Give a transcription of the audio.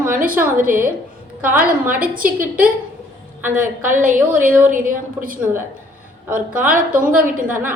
மனுஷன் வந்துட்டு காலை மடிச்சுக்கிட்டு அந்த கல்லையோ ஒரு ஏதோ ஒரு இதையோ வந்து பிடிச்சின்னு இருந்தார். அவர் காலை தொங்க விட்டுருந்தாருன்னா.